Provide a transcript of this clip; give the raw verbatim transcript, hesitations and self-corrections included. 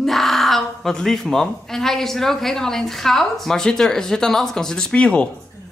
Nou. Wat lief, man. En hij is er ook helemaal in het goud. Maar zit er zit aan de achterkant zit een spiegel.